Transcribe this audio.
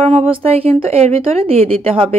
গরম অবস্থায় কিন্তু এর ভিতরে দিয়ে দিতে হবে।